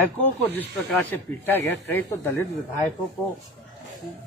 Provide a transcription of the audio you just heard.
विधायकों को जिस प्रकार से पीटा गया, कई तो दलित विधायकों को।